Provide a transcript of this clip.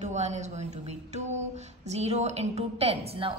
1 is going to be 2, 0 into tens. Now